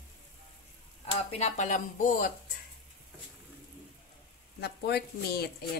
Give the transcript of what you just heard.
Pinapalambot na pork meat. Ayan.